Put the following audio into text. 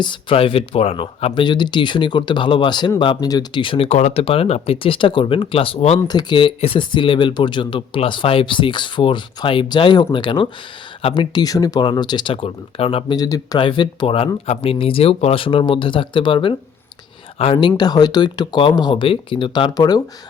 Private পড়ানো। আপনি যদি টিউশনি করতে ভালোবাসেন বা আপনি যদি টিউশনি করাতে পারেন, আপনি চেষ্টা করবেন ক্লাস 1 থেকে এসএসসি লেভেল পর্যন্ত, ক্লাস 5, 6, 4, 5 যাই হোক না কেন, আপনি টিউশনি পড়ানোর চেষ্টা করবেন। কারণ আপনি যদি প্রাইভেট পড়ান, আপনি নিজেও পড়াশোনার মধ্যে থাকতে পারবেন, আর্নিংটা হয়তো একটু কম হবে, কিন্তু তারপরেও।